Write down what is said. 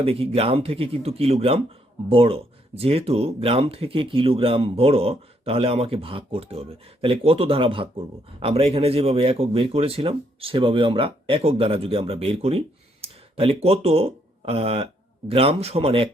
দেখি গ্রাম থেকে কিন্তু কিলোগ্রাম বড়, যেহেতু গ্রাম থেকে কিলোগ্রাম বড় তাহলে আমাকে ভাগ করতে হবে। তাহলে কত দ্বারা ভাগ করব? আমরা এখানে যেভাবে একক বের করেছিলাম সেভাবে আমরা একক দ্বারা যদি আমরা বের করি তাহলে কত গ্রাম সমান 1।